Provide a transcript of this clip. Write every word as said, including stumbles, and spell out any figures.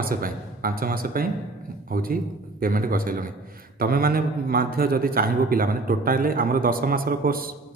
ମାସ ପାଇଁ ପାଞ୍ଚ ମାସ ପାଇଁ ହେଉଛି ପେମେଣ୍ଟ କରିସାରିଲୁଣି। ତୁମେମାନେ ମଧ୍ୟ ଯଦି ଚାହିଁବ ପିଲାମାନେ, ଟୋଟାଲି ଆମର ଦଶ ମାସର କୋର୍ସ।